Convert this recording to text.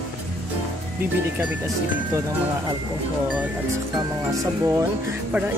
Bibili kami kasi dito ng mga alcohol at saka mga sabon para